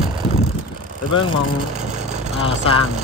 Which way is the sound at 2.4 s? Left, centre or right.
Centre.